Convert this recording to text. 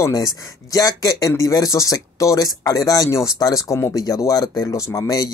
Ya que en diversos sectores aledaños, tales como Villa Duarte, Los Mameyes,